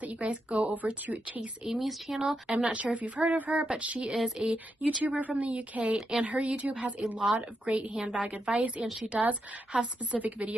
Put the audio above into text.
That you guys go over to Chase Amy's channel. I'm not sure if you've heard of her, but she is a YouTuber from the UK, and her YouTube has a lot of great handbag advice, and she does have specific videos.